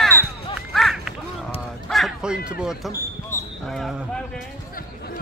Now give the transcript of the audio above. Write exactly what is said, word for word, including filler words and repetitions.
아, 첫 포인트부터 아,